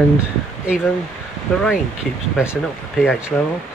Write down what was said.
And even the rain keeps messing up the pH level.